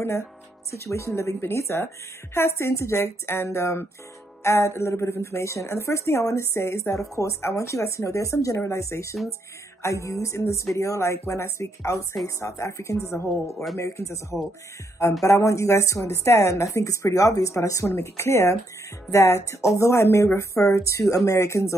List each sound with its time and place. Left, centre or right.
0.0 s a woman's voice: left
16.7 s a woman's voice: left
20.6 s speech: left